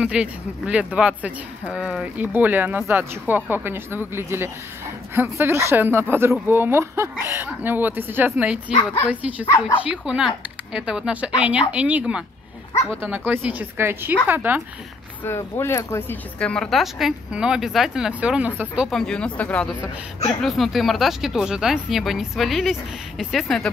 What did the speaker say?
Смотреть лет 20 и более назад чихуахуа, конечно, выглядели совершенно по-другому. Вот, и сейчас найти вот классическую чиху. На, это вот наша Эня, Энигма. Вот она, классическая чиха, да, с более классической мордашкой, но обязательно все равно со стопом 90 градусов. Приплюснутые мордашки тоже, да, с неба не свалились. Естественно, это